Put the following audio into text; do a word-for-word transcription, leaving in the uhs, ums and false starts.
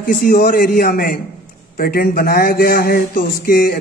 किसी और एरिया में पेटेंट बनाया गया है तो उसके।